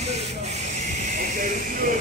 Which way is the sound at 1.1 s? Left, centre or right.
Right.